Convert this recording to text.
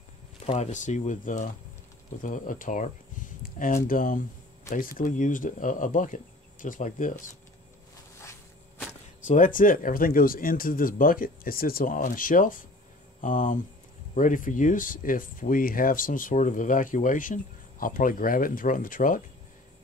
Privacy with a tarp, and basically used a bucket just like this. So that's it. Everything goes into this bucket. It sits on a shelf, ready for use. If we have some sort of evacuation, I'll probably grab it and throw it in the truck.